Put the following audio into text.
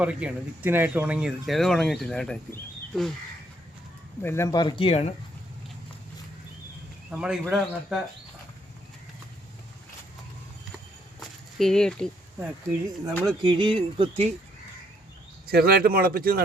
പറിക്കുകയാണ് വിത്തിനായിട്ട് ഉണങ്ങിയത്. ചിലത് ഉണങ്ങിയിട്ടില്ല കേട്ടോ. ചീര എല്ലാം പറിക്കുകയാണ്. നമ്മളിവിടെ നട്ട കിഴി കെട്ടി. കിഴി, നമ്മൾ കിഴി കുത്തി ചെറുതായിട്ട് മുളപ്പിച്ച്.